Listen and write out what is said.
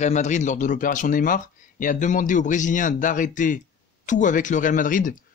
Real Madrid lors de l'opération Neymar et a demandé aux Brésiliens d'arrêter tout avec le Real Madrid.